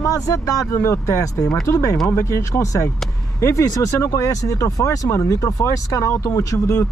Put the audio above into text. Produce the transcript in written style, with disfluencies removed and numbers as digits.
Uma azedada no meu teste aí, mas tudo bem, vamos ver o que a gente consegue. Enfim, se você não conhece Nitroforce, mano, Nitroforce, canal automotivo do YouTube.